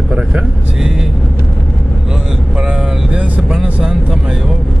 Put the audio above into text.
¿Para acá? Sí, para el día de Semana Santa Mayor.